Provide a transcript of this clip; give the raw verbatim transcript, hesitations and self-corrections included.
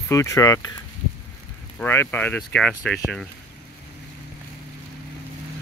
Food truck right by this gas station.